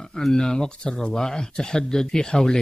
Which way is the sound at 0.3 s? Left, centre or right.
Centre.